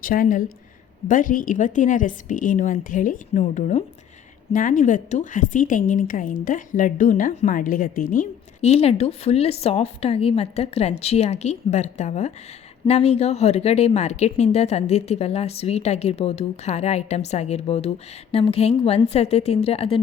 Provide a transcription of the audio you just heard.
Channel. ಬರ್ರಿ, ಇವತ್ತಿನ recipe ಏನು ಅಂಥೇಳಿ ನೋಡೋಣ. ನಾನಿವತ್ತು ಹಸಿ ತೆಂಗಿನಕಾಯಿಂದ ಲಡ್ಡೂನ ಮಾಡ್ಲಿಕತ್ತೀನಿ. ಈ ಲಡ್ಡು ಫುಲ್ ಸಾಫ್ಟಾಗಿ ಮತ್ತು ಕ್ರಂಚಿಯಾಗಿ ಬರ್ತಾವ. ನಾವೀಗ ಹೊರಗಡೆ ಮಾರ್ಕೆಟ್ನಿಂದ ತಂದಿರ್ತೀವಲ್ಲ, ಸ್ವೀಟ್ ಆಗಿರ್ಬೋದು, ಖಾರ ಐಟಮ್ಸ್ ಆಗಿರ್ಬೋದು, ನಮ್ಗೆ ಹೆಂಗೆ ಒಂದು ಸರ್ತಿ ತಿಂದರೆ ಅದು.